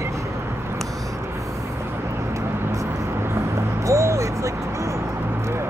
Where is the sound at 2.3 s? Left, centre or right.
Right.